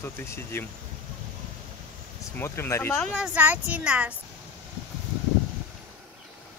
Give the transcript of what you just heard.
Тут и сидим. Смотрим на речку. А мама сзади нас.